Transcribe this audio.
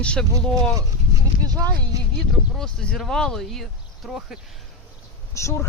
Ще було кріпіжа, її вітром просто зірвало і трохи.